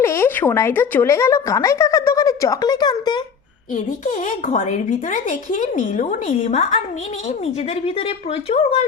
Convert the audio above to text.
সোনাই তো চলে গেল কানাই কাকার দোকানে চকলেট আনতে। এদিকে ঘরের ভিতরে দেখি নীলু, নীলিমা আর মিনি নিজেদের ভিতরে প্রচুর গল্প।